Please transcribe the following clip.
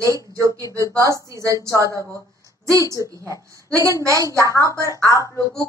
जो कि big boss season 14 को जीत चुकी है। लेकिन मैं यहाँ पर आप लोगों